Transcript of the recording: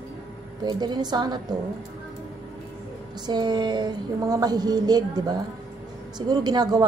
Pwede rin sana to. Kasi yung mga mahihilig, di ba? Siguro ginagawa.